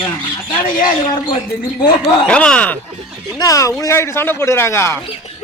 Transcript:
அதானே ஏன் இது வரப்போகுது? நீ போ. ஏமா, என்ன உனக்காக இப்படி சண்டை போட்டுக்கிறாங்க?